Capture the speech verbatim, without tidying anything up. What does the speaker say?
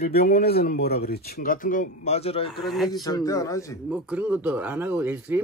병원에서는 뭐라 그래? 침 같은 거 맞으라 그런 얘기 절대 안 하지. 뭐 그런 것도 안 하고.